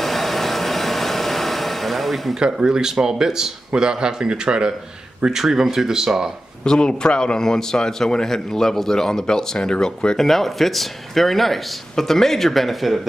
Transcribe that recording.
And now we can cut really small bits without having to try to retrieve them through the saw. It was a little proud on one side, so I went ahead and leveled it on the belt sander real quick. And now it fits very nice. But the major benefit of